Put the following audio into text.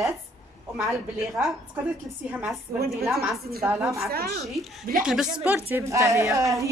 ومع البليغة تقدري تلبسيها مع السبرديله، مع الصنداله، مع كلشي. تلبس sportive حتى هي.